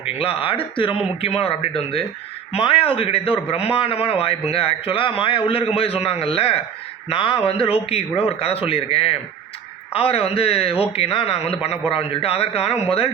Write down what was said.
ஓகேங்களா? அடுத்து ரொம்ப முக்கியமான ஒரு அப்டேட் வந்து மாயாவுக்கு கிடைத்த ஒரு பிரம்மாண்டமான வாய்ப்புங்க. ஆக்சுவலாக மாயா உள்ளே இருக்கும்போது சொன்னாங்கல்ல, நான் வந்து லோக்கி கூட ஒரு கதை சொல்லியிருக்கேன், அவரை வந்து ஓகேனா நாங்கள் வந்து பண்ண போகிறோம்னு சொல்லிட்டு அதற்கான முதல்